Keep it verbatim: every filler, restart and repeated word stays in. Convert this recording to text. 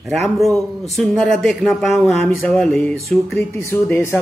राम्रो सुन्न र देख्न पाऊ हामी सबले सुकृति सुदेश।